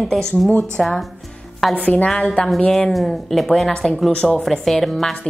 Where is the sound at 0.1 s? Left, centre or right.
Centre.